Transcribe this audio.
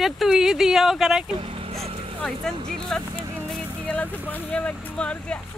तू ही दिया ओकरा के। ऐसन जिल्लत के जिंदगी जियला से बढ़िया बा कि मर जा।